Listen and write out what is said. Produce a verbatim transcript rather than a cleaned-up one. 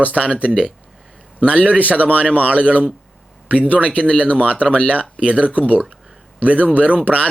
പ്രസ്ഥാനത്തിന്റെ നല്ലൊരു ശതമാനം ആളുകളും പിന്തുണയ്ക്കുന്നില്ലെന്ന് മാത്രമല്ല, എതിർക്കുമ്പോൾ വെറും വെറും പ്രാ.